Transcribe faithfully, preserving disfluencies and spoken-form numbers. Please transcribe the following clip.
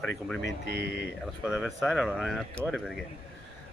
Fare i complimenti alla squadra avversaria, all'allenatore, perché